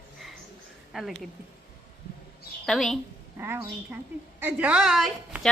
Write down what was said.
હાલે કીધી. તમે? હા, હું ખાતી. એ જય.